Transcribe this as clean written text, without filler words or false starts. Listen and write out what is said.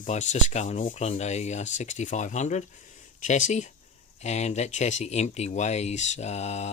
By Cisco in Auckland, a 6500 chassis, and that chassis empty weighs